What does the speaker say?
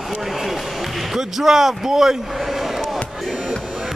Good drive, boy.